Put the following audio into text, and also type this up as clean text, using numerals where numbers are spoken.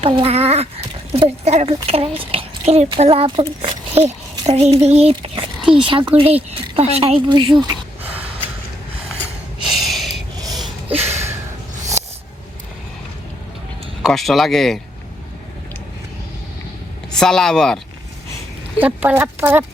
পালা পালা ধরে নিয়ে সাগরে বাসায় বসুক। কষ্ট লাগে, চালা আবার। লাপ্পা লাপ্পা।